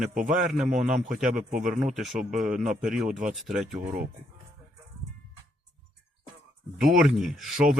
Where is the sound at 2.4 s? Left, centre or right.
Right.